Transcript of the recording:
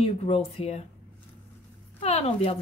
New growth here. And on the other